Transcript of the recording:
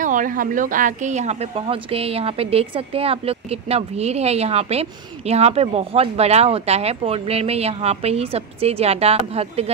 और हम लोग आके यहाँ पे पहुँच गए। यहाँ पे देख सकते हैं आप लोग कितना भीड़ है यहाँ पे। यहाँ पे बहुत बड़ा होता है पोर्ट ब्लेयर में, यहाँ पे ही सबसे ज़्यादा भक्तगण।